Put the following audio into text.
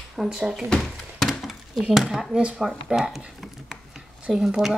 One second. You can cock this part back so you can pull the